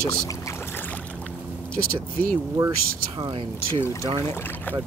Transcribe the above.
Just at the worst time, too, darn it. If I'd